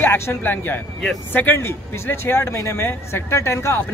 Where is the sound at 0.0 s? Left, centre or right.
Left.